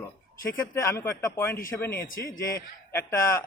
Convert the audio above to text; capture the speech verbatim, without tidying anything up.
সেক্ষেত্রে আমি কয়েকটা পয়েন্ট হিসেবে নিয়েছি যে একটা।